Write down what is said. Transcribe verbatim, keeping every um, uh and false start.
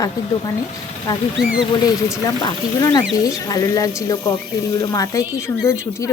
পাখির দোকানে পাখি কিনবো বলে এসেছিলাম। পাখিগুলো না বেশ ভালো লাগছিল, ককটেলগুলো মাথায় কি সুন্দর ঝুঁটি।